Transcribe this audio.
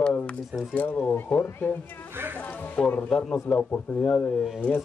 Al licenciado Jorge por darnos la oportunidad en